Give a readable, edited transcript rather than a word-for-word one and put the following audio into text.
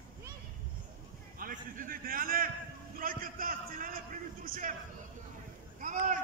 Алекс, излизай, Деяне! Тройката! Стиляне, Примитрушев! Давай!